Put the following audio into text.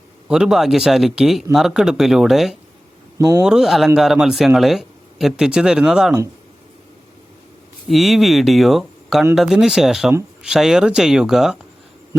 ഒരു ഭാഗ്യശാലിക്ക് നറുക്കെടുപ്പിലൂടെ 100 അലങ്കാര മത്സ്യങ്ങളെ എത്തിച്ചു തരുന്നതാണ്. ഈ വീഡിയോ കണ്ടതിന് ശേഷം ഷെയർ ചെയ്യുക.